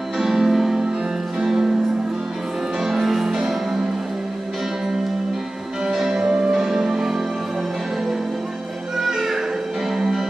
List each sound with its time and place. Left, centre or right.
0.2 s music: centre
2.8 s music: centre
5.9 s music: centre
8.9 s music: centre